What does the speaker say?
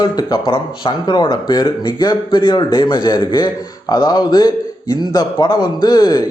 ரிசல்ட்டுக்கு அப்புறம் சங்கரோட பேர் மிகப்பெரிய டேமேஜ் ஆயிருக்கு. அதாவது இந்த படம் வந்து